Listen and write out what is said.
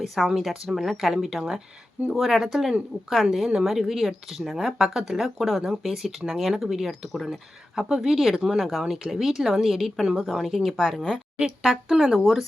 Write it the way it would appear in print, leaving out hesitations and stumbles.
சாமி தரிசனம் பண்ணலாம் கிளம்பிட்டோங்க. ஒரு இடத்துல உட்காந்து இந்த மாதிரி வீடியோ எடுத்துகிட்டு இருந்தாங்க. பக்கத்தில் கூட வந்தவங்க பேசிகிட்டு இருந்தாங்க, எனக்கு வீடியோ எடுத்து கொடுன்னு. அப்போ வீடியோ எடுக்கும்போது நான் கவனிக்கல. வீட்டில் வந்து எடிட் பண்ணும்போது கவனிக்க. இங்கே பாருங்கள், அப்படியே டக்குன்னு அந்த ஒரு